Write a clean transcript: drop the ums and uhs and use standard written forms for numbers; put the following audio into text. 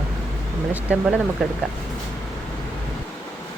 നമ്മളിഷ്ടം പോലെ നമുക്കെടുക്കാം.